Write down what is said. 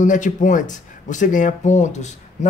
No NetPoints você ganha pontos na